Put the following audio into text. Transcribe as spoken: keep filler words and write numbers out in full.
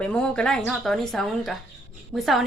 ไปโม่ก็ได้เนาะตอนนี้สาวนุ่นก็ มื้อเช้า